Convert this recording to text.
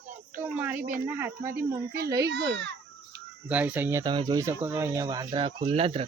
તો મારી બેનના હાથમાંથી મંકી લઈ ગયો. ગાઈસ, અહીંયા તમે જોઈ શકો છો, અહીંયા વાંદરા ખુલ્લા જ.